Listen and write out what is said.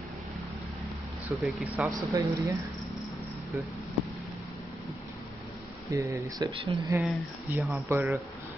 सुबह की साफ़ सफाई हो रही है। ये रिसेप्शन है, यहाँ पर।